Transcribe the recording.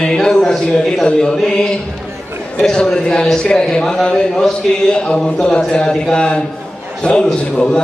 Inaugurazio ekitaldi honi, ez aurretik eskerrak eman gabe noski, hau antolatzeagatikan Soraluceko.